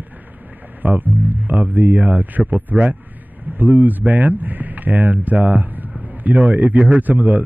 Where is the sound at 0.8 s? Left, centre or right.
Right.